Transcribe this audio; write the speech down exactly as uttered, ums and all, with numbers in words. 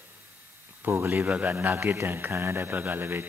ဗိုလ်ကလေးဘက်ကနာဂစ်ဒဏ်ခံရတဲ့ဘက်ကလည်းပဲ။